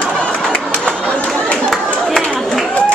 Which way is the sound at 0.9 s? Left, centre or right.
Left.